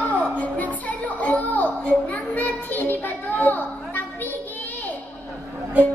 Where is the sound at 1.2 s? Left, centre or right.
Left.